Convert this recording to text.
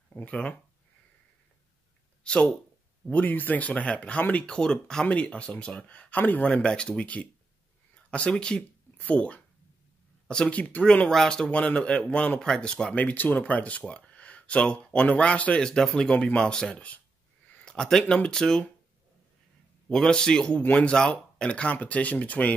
Okay. So what do you think's going to happen? How many running backs do we keep? I say we keep 4. I say we keep 3 on the roster, one on the practice squad, maybe 2 on the practice squad. So on the roster, it's definitely going to be Miles Sanders. I think number 2, we're going to see who wins out in the competition between